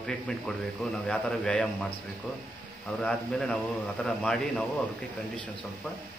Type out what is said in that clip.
Treatment ಕೊಡಬೇಕು, ನಾವು ಯಾವ ಥರ ವ್ಯಾಯಾಮ ಮಾಡಿಸ್ಬೇಕು, ಅವ್ರು ಆದಮೇಲೆ ನಾವು ಆ ಥರ ಮಾಡಿ ನಾವು ಅವ್ರಿಗೆ ಕಂಡೀಷನ್ ಸ್ವಲ್ಪ.